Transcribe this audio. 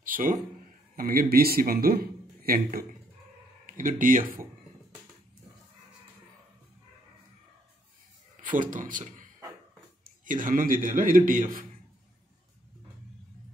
So ನಮಗೆ BC ಬಂದು 8, ಇದು DF. Fourth answer. ಇದು 11 ಇದೆಯಲ್ಲ, ಇದು DF.